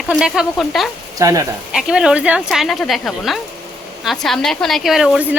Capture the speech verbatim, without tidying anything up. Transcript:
এখন দেখাবো কোনটা? চায়নাটা। একেবারে অরিজিনাল চায়নাটা দেখাবো না? আচ্ছা, আমরা এখন একেবারে অরিজিনাল।